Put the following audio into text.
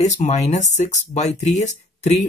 Is minus 6 by 3 is 3.